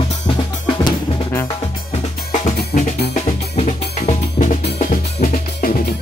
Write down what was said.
(no speech)